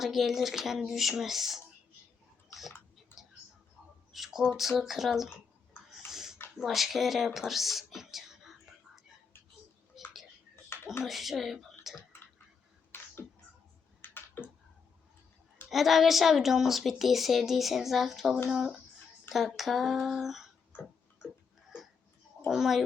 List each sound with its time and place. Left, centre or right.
0.0 s a woman's voice: centre
3.1 s a sound: left
4.1 s a woman's voice: centre
6.1 s a sound: centre
6.6 s a woman's voice: centre
9.9 s tick-tock: centre
11.0 s speech: centre
12.9 s a sound: left
14.0 s typing: left
15.7 s a woman's voice: centre
22.4 s a child's voice: centre